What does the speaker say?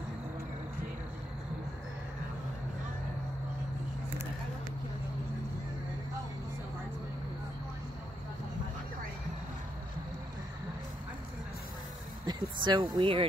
It's so weird.